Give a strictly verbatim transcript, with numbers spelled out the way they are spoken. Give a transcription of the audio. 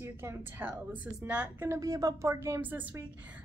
You can tell this is not gonna be about board games this week.